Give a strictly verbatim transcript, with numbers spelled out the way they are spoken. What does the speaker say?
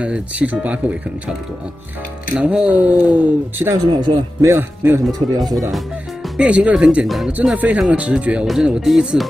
七除八扣也可能差不多啊。然后其他有什么好说的？没有，没有什么特别要说的啊。变形就是很简单的，真的非常的直觉。我真的我第一次。